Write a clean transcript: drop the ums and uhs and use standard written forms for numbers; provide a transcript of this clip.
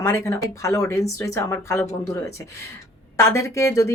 আমার এখানে অনেক ভালো অডিয়েন্স রয়েছে, আমার ভালো বন্ধু রয়েছে। তাদেরকে যদি